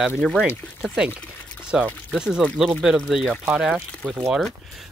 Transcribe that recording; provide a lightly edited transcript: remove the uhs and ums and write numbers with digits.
Have in your brain to think. So this is a little bit of the potash with water.